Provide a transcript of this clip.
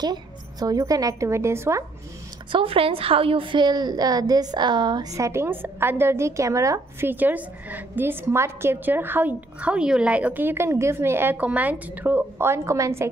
Okay, so you can activate this one. So friends, how you feel this settings under the camera features, this smart capture, how you like? Okay, you can give me a comment through on comment section.